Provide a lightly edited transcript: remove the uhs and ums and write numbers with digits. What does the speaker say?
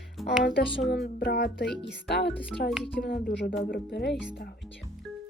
Але те, що вона брати і ставити стразики, вона дуже добре бере і ставить.